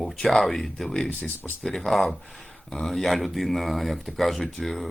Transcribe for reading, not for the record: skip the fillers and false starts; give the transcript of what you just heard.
Вивчав і дивився, і спостерігав. Я людина, як то кажуть,